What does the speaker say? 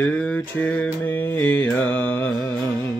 To cheer me up.